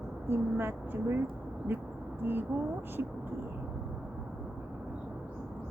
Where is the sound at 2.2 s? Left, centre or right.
Right.